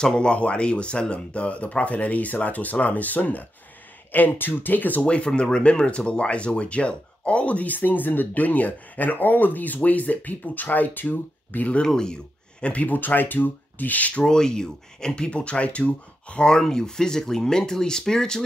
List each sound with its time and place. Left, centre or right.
0.0 s speech: centre; by 5.0 s left
5.0 s speech: left
11.8 s speech: centre
12.7 s speech: left
14.2 s speech: centre